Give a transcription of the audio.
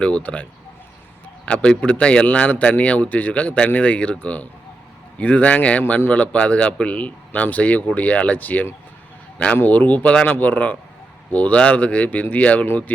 ஊற்றுறாங்க. அப்போ இப்படித்தான் எல்லாரும் தண்ணியாக ஊற்றி வச்சுருக்காங்க, தண்ணி தான் இருக்கும். இதுதாங்க மண் வள பாதுகாப்பில் நாம் செய்யக்கூடிய அலட்சியம். நாம் ஒரு குப்பை தானே போடுறோம். இப்போ உதாரணத்துக்கு இப்போ இந்தியாவில் 100.